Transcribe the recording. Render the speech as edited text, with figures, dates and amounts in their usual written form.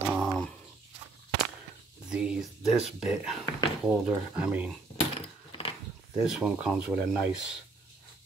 This bit holder, I mean, this one comes with a nice